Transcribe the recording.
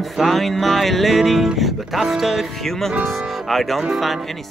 Find my lady, but after a few months I don't find any.